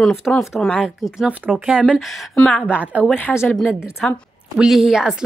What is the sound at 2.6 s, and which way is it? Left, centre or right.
Speech, right.